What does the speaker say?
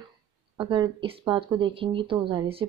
अगर इस बात को देखेंगी तो ज़ाहिर सी।